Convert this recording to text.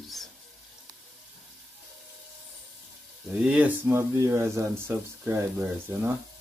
So yes, my viewers and subscribers, you know.